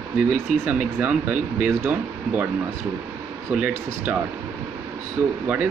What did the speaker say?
We will see some example based on BODMAS rule. So let's start. So what is